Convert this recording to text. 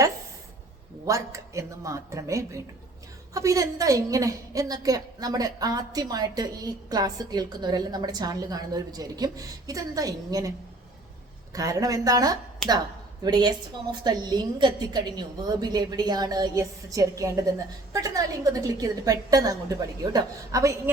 Does work എന്ന് മാത്രമേ വേണ്ടൂ. അപ്പൊ ഇതെന്താ ഇങ്ങനെ എന്നൊക്കെ നമ്മുടെ ആദ്യമായിട്ട് ഈ ക്ലാസ് കേൾക്കുന്നവരല്ലെങ്കിൽ നമ്മുടെ ചാനൽ കാണുന്നവർ വിചാരിക്കും, ഇതെന്താ ഇങ്ങനെ. കാരണം എന്താണ്? ഇതാ ഇവിടെ S form of the link എത്തിക്കഴിഞ്ഞു. വേർബിൽ എവിടെയാണ് എസ് ചേർക്കേണ്ടതെന്ന് പെട്ടെന്ന് ആ ലിങ്ക് ഒന്ന് ക്ലിക്ക് ചെയ്തിട്ട് പെട്ടെന്ന് അങ്ങോട്ട് പഠിക്കും കേട്ടോ. അപ്പൊ ഇങ്ങനെ.